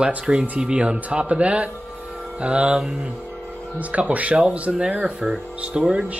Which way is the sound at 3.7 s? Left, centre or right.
Right.